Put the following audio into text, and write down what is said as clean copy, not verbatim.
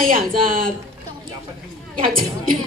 อยากจะ